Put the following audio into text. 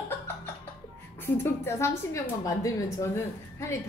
구독자 30명만 만들면 저는 할 일.